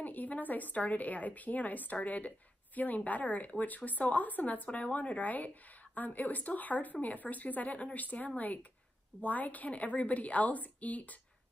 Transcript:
Even as I started AIP and I started feeling better, which was so awesome, that's what I wanted, right? It was still hard for me at first because I didn't understand, like, why can't everybody else eat